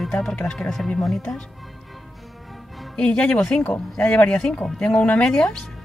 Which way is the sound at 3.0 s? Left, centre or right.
Left.